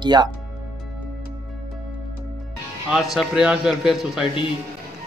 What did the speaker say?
किया। आज सप्रयास welfare society.